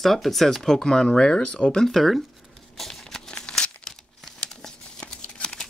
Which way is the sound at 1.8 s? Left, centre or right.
Centre.